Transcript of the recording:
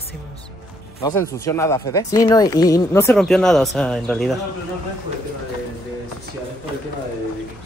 No se ensució nada, Fede. Sí, no, y no se rompió nada, o sea, en realidad. No, pero no es por el tema de ensuciar, es por el tema de que.